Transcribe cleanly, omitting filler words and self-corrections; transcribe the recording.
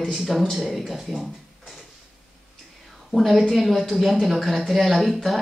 Necesita mucha dedicación. Una vez tienen los estudiantes los caracteres a la vista,